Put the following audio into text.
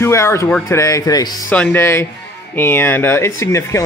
2 hours of work today. Today's Sunday, and it's significantly